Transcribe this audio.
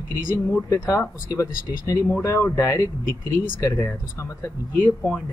Increasing mode पे था, उसके बाद स्टेशनरी मोड आया और डायरेक्ट डिक्रीज कर गया, तो उसका मतलब ये पॉइंट।